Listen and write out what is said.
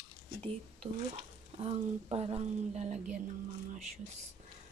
Dito, ang parang lalagyan ng mga shoes.